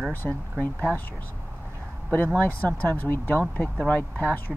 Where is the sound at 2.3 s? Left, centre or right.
Left.